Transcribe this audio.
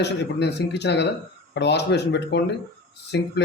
ఇప్పుడు నేను సింక్ ఇచ్చినా కదా, అక్కడ వాష్ బేసిన్ పెట్టుకోండి. సింక్.